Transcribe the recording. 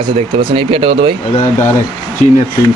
আছে দেখতে পাচ্ছেন। এই পেয়ারটা কত ভাই? এটা ডাইরেক্ট চীনের।